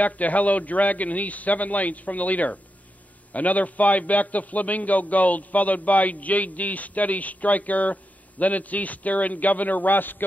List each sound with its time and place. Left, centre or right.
0.0 s a man's voice: left